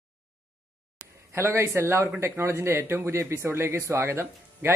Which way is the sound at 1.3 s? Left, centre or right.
Right.